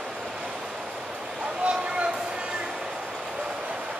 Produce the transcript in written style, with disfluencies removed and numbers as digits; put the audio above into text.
I love you, MC!